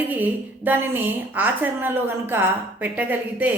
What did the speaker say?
దానిని ఆచరణలో కనుక పెట్టగలిగితే.